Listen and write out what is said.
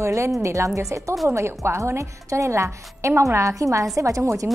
Lên để làm việc sẽ tốt hơn và hiệu quả hơn ấy. Cho nên là em mong là khi mà sếp vào trong Hồ Chí Minh.